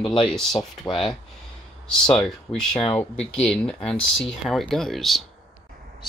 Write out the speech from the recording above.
The latest software. So we shall begin and see how it goes.